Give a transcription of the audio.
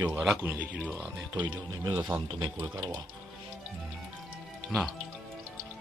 業が楽にできるようなね、トイレをね、目指さんとね、これからは。うん。なあ。